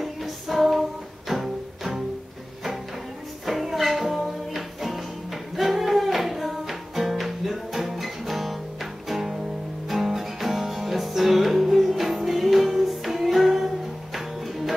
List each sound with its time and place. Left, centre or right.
0.0 s music: centre
3.4 s music: centre